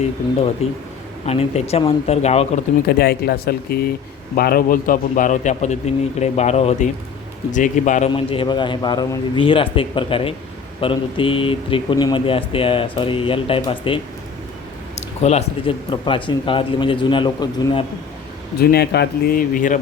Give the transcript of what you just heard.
पिंड होती. आणि त्याच्यानंतर गावाकडं तुम्ही कधी ऐकलं असेल की बारव बोलतो आपण, बारव, त्या पद्धतीने इकडे बारव होती. जे की बारव म्हणजे हे बघा, हे बारव म्हणजे विहीर असते एक प्रकारे, परंतु ती त्रिकोणीमध्ये असते, sorry, L type असते, खोल असते. त्याच्यात प्राचीन काळातली म्हणजे जुन्या काळातली विहीर.